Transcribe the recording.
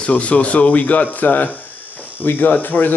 So we got horizontal.